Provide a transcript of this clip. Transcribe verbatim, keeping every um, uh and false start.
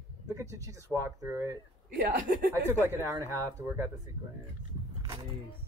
Look at you, she just walked through it. Yeah. I took like an hour and a half to work out the sequence. Jeez.